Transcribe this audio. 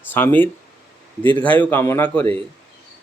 স্বামীর দীর্ঘায়ু কামনা করে।